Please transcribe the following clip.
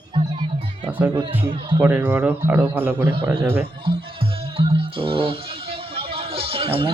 আশা করছি পরের বারও আরও ভালো করে করা যাবে। তো এমন।